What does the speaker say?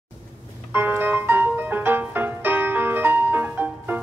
(no speech)